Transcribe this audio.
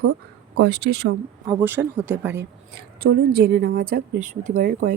কষ্টের অবসান হতে পারে। চলুন জেনে নেওয়া যাক বৃহস্পতিবারের কয়েক।